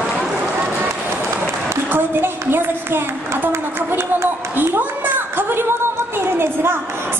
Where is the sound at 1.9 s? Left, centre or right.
Right.